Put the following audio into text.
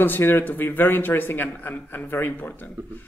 Consider to be very interesting and very important.